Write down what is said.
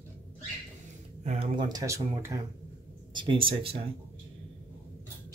I'm going to test one more time to be safe side.